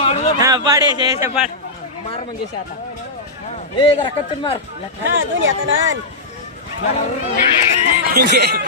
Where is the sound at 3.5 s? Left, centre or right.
Centre.